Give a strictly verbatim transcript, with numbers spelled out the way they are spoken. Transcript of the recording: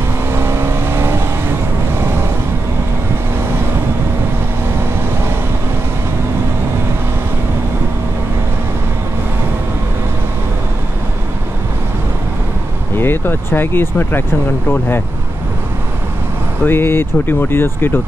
ये तो अच्छा है कि इसमें ट्रैक्शन कंट्रोल है, तो ये छोटी मोटी जो स्किड होती।